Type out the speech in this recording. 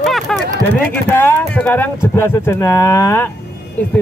Jadi kita sekarang jeda sejenak.